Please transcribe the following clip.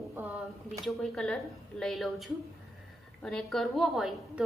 બીજો કોઈ કલર લઈ લઉં છું અને કરવો હોય તો.